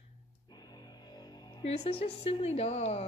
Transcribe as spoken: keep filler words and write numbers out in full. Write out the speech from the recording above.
You're such a silly dog.